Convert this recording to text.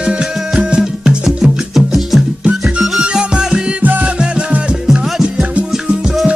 Ndị mara ibe omela dị ma ọ dị ya nwụrụ ugbo.